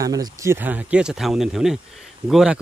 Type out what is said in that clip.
हामीलाई के चाहिँ थाहा हुँदैन थियो भने गोराको।